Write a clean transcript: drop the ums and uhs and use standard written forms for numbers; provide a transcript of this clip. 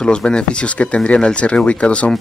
Los beneficios que tendrían al ser reubicados a un